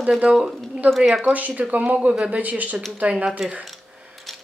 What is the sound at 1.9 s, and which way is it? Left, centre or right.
Speech, right.